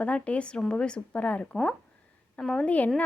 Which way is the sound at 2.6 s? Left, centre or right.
Left.